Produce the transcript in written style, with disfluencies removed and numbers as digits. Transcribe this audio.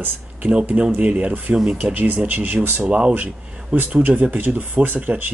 Que na opinião dele era o filme em que a Disney atingiu seu auge, o estúdio havia perdido força criativa.